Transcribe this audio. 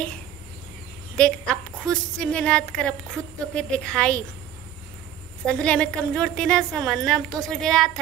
देख, अब खुद से मेहनत कर, अब खुद तो के दिखाई, समझले? हमें कमजोर ते ना समझ ना, हम तो से डरात।